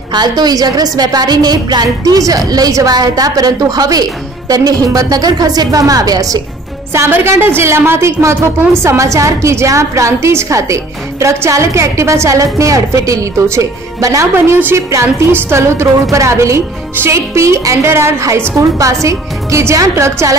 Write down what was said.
હાલ તો ઈજાગ્રસ્ત વેપારીને પ્રાંતિજ લઈ જવાયા હતા, પરંતુ હવે તેમને હિંમતનગર ખસેડવામાં આવ્યા છે. સાબરકાંઠા જિલ્લામાંથી એક મહત્વપૂર્ણ સમાચાર કે જ્યાં પ્રાંતિજ ખાતે ટ્રક ચાલકે એક્ટિવા ચાલકને અડફેટે લીધો છે. બનાવ બન્યો છે પ્રાંતિજ તલોદ રોડ પર આવેલી શેઠ પી એન્ડરઆર હાઈસ્કૂલ પાસે કે જ્યાં ટ્રક ચાલક